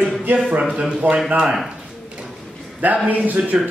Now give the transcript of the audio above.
Different than 0.9. That means that your